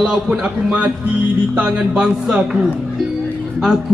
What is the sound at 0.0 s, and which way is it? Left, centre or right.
Music, centre.